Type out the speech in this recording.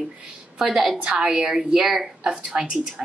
For the entire year of 2020.